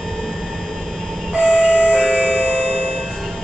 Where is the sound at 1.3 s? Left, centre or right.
Right.